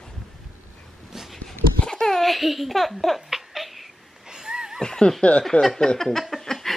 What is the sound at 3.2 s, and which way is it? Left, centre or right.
Laughter, centre.